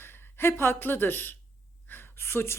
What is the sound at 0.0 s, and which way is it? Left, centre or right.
A woman's voice, left.